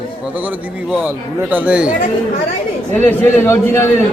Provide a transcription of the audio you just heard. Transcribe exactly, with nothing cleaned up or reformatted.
কত করে দিবি বল? বুলেটা দে। অরিজিনাল।